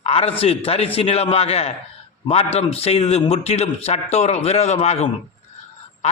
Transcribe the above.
அரசு தரிசு நிலமாக மாற்றம் செய்தது முற்றிலும் சட்ட விரோதமாகும்.